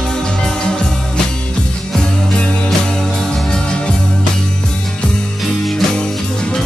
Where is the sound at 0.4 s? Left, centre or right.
Centre.